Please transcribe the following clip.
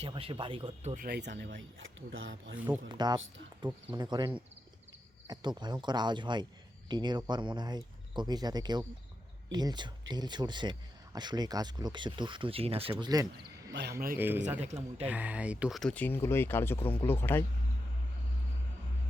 আশেপাশে বাড়ি ঘরদোররাই জানে ভাই, এতটা ভয়ঙ্কর টুপ টাপ অবস্থা। টুপ মনে করেন এত ভয়ঙ্কর আওয়াজ হয়, টিনের ওপর মনে হয় গভীর রাতে কেউ ঢিল ঢিল ছুড়ছে। আসলে এই কাজগুলো কিছু দুষ্টু জিন আছে, বুঝলেন? ভাই, আমরা একটু যা দেখলাম ওইটাই। হ্যাঁ, এই দুষ্টু জিনগুলো এই কার্যক্রমগুলো ঘটায়।